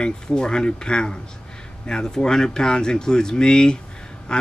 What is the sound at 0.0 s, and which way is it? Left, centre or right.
Speech, left.